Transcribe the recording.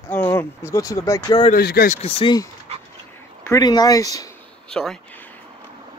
Let's go to the backyard. As you guys can see, pretty nice. Sorry.